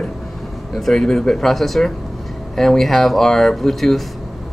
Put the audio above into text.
and 32-bit processor. And we have our Bluetooth.